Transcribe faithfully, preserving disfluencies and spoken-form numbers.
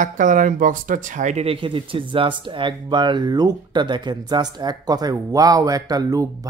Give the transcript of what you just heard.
Black colour আমি বক্সটা সাইডে রেখে দিচ্ছি। জাস্ট একবার লুকটা দেখেন, জাস্ট এক কথায় ওয়াও একটা লুক।